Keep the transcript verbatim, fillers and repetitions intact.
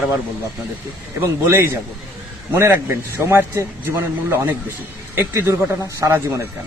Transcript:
বারবার বলবো আপনাদেরকে এবং বলেই যাব, মনে রাখবেন, সময়ের চেয়ে জীবনের মূল্য অনেক বেশি। একটি দুর্ঘটনা সারা জীবনের কারণ।